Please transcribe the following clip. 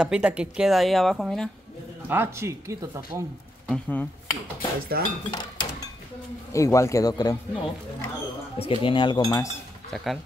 Tapita que queda ahí abajo, mira. Ah, chiquito tapón. Ahí está. Igual quedó, creo. No. Es que tiene algo más. Sacar.